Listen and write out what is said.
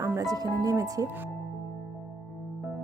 আমরা যেখানে নেমেছি।